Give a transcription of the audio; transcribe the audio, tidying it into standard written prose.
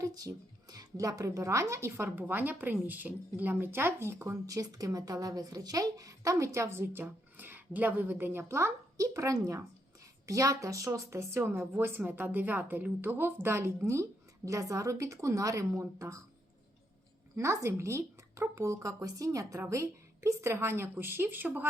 Речів, для прибирання і фарбування приміщень, для миття вікон, чистки металевих речей та миття взуття, для виведення план і прання. 5, 6, 7, 8 та 9 лютого вдалі дні для заробітку на ремонтах. На землі прополка, косіння трави, підстригання кущів, щоб